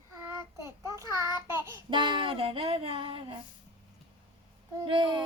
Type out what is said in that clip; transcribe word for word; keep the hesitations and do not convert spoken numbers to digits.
ทาเตตาทาเต ดาดาดาดาดา เร